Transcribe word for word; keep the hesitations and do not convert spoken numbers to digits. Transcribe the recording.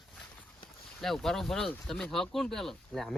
લે ઉભા રહો, ઉભા રહો. તમે હ કોણ પેલો? એટલે અમે.